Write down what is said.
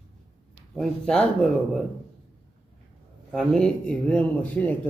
पण त्याचबरोबर आम्ही EVM machine एकत्र.